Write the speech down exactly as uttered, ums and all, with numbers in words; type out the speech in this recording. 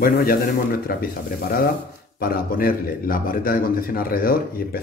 Bueno, ya tenemos nuestra pieza preparada para ponerle la vareta de contención alrededor y empezar.